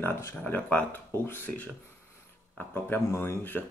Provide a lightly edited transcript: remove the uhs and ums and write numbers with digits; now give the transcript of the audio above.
Caralho a quatro. Ou seja, a própria mãe já